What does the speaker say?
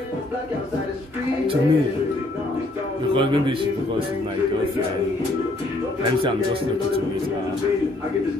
To me, because maybe because she's my girlfriend, let me say I'm just lucky to meet her.